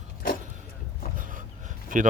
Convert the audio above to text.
พี่